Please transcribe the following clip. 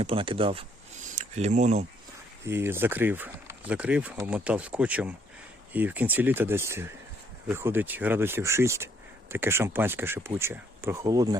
Понакидав лимону і закрив, обмотав скотчем. І в кінці літа десь виходить градусів 6, таке шампанське шипуче, прохолодне.